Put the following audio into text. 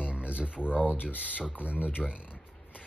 As if we're all just circling the drain.